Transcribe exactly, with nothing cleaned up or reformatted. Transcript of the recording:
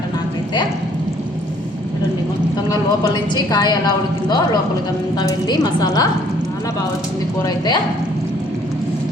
నాకైతే. చూడండి, మొత్తంగా లోపల నుంచి కాయ ఎలా ఉడికిందో, లోపలికి అంతా వెళ్ళి మసాలా చాలా బాగా వచ్చింది కూర అయితే.